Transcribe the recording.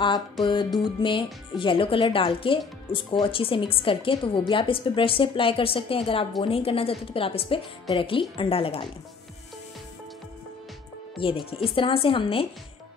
आप दूध में येलो कलर डाल के उसको अच्छे से मिक्स करके तो वो भी आप इस पर ब्रश से अप्लाई कर सकते हैं। अगर आप वो नहीं करना चाहते तो फिर आप इस पर डायरेक्टली अंडा लगा लें। ये देखें, इस तरह से हमने।